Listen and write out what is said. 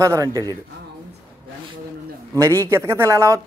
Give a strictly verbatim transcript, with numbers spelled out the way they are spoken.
Father అంటాడు వీడు. మరి ఈ కితకితలు ఎలా?